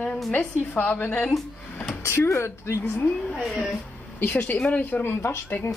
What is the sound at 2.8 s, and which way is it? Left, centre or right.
A woman's voice, left.